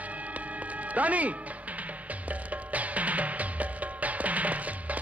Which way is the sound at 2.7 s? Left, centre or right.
Right.